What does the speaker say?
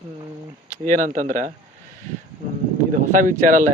ಏನಂತಂದ್ರೆ, ಇದು ಹೊಸ ವಿಚಾರ ಅಲ್ಲ.